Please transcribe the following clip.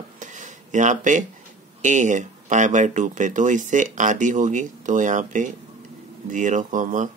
यहाँ पे ए है पाई बाय 2 पे, तो इससे आधी होगी, तो यहाँ पे 0,